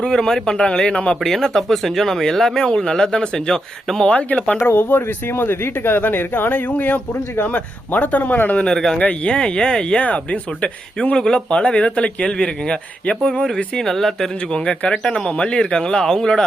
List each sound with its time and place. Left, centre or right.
0.0 s speech: centre
1.2 s speech: centre
4.0 s speech: left
4.8 s speech: left
8.7 s speech: centre
9.0 s speech: left
9.3 s speech: centre
13.7 s speech: centre
14.5 s speech: centre